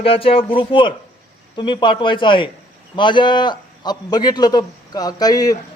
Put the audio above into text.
वर्गाच्या ग्रुपवर तुम्ही पाठवायचं आहे. माझ्या बघितलं तर काही.